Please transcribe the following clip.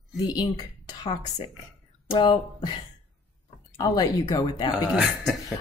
The ink toxic. Well, I'll let you go with that because